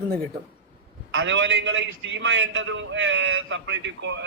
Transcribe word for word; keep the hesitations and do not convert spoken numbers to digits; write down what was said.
നിന്ന് കിട്ടും. അതേപോലെ നിങ്ങൾ ഈ സ്റ്റീം ചെയ്യേണ്ടതും സെപ്പറേറ്റ്.